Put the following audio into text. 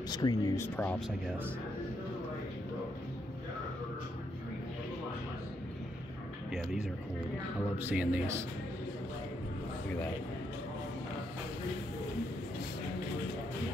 Screen use props, I guess. Yeah, these are cool. I love seeing these. Look at that.